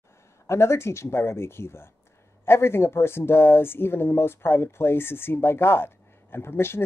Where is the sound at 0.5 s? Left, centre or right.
Left.